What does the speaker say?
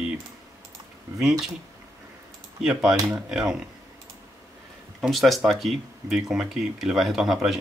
20 e a página é a 1. Vamos testar aqui, ver como é que ele vai retornar para a gente.